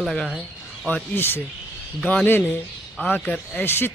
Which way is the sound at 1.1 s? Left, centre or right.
Left.